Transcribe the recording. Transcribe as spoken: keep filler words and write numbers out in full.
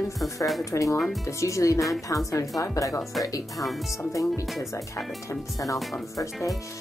From Forever twenty-one. That's usually nine pounds seventy-five, but I got for eight pounds something because I had the ten percent off on the first day.